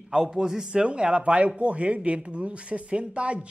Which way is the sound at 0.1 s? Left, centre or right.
Centre.